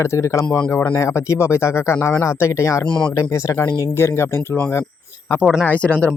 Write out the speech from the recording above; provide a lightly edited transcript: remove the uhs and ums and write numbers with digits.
எடுத்துக்கிட்டு கிளம்புவாங்க உடனே. அப்போ தீபா போய் தாக்காக்கா நான் வேணா அத்தைக்கிட்டையும் அருண் மாமா கிட்டையும் பேசுகிறேக்கா, நீங்கள் இங்கே இருங்க அப்படின்னு சொல்லுவாங்க. அப்போ உடனே ஐஸ்வர்யா வந்து ரொம்ப.